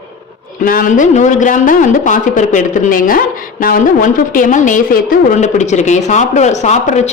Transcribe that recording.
நான் வந்து 100 கிராம் தான் வந்து பாசிப்பருப்பு எடுத்திருந்தேங்க. நான் வந்து 150 ml நெய் சேர்த்து உருண்டை பிடிச்சிருக்கேன். சாப்பிட்ற.